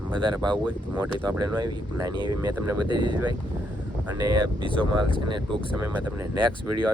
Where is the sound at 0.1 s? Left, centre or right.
Centre.